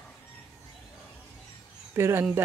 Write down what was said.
Pero ang